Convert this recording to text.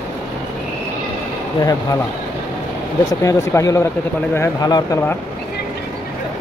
यह है भाला, देख सकते हैं जो सिपाही लोग रखते थे पहले जो है भाला और तलवार।